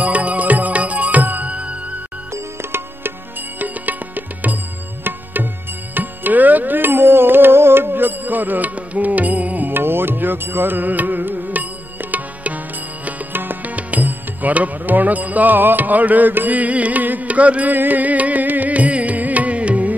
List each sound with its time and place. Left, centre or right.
0.0 s music: right
3.5 s music: right
9.7 s music: right
13.3 s music: right
13.7 s music: right